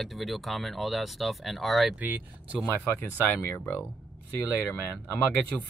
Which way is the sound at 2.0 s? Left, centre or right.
Right.